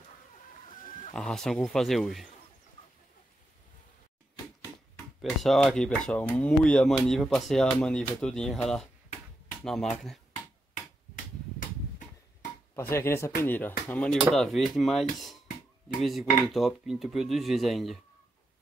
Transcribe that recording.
A ração que eu vou fazer hoje. Pessoal, aqui, pessoal, moí a maniva, passei a maniva todinha já lá na máquina. Passei aqui nessa peneira. A maniva tá verde, mas de vez em quando entope, entupiu duas vezes ainda.